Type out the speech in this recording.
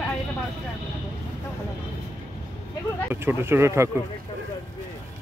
ছোট ছোট ঠাকুর।